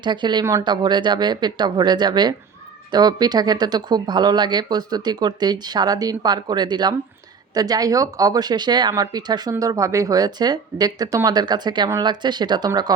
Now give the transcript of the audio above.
পিঠা খেলেই মনটা ভরে যাবে, পেটটা ভরে যাবে। তো পিঠা খেতে তো খুব ভালো লাগে, প্রস্তুতি করতেই সারাদিন পার করে দিলাম। তো যাই হোক, অবশেষে আমার পিঠা সুন্দরভাবেই হয়েছে। দেখতে তোমাদের কাছে কেমন লাগছে সেটা তোমরা।